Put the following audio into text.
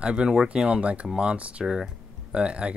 I've been working on like a monster that I